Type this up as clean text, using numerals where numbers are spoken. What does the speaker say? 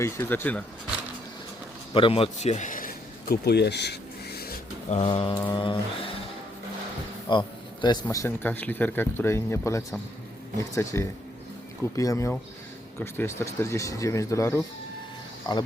I się zaczyna. Promocję. Kupujesz. O, to jest maszynka, szlifierka, której nie polecam. Nie chcecie jej. Kupiłem ją. Kosztuje 149 dolarów, ale